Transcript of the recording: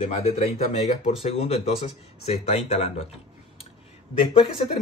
De más de 30 megas por segundo, entonces se está instalando aquí. Después que se termine